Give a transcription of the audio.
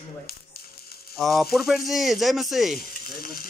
प्रोफेटजी, जय मसीह। जय मसीह।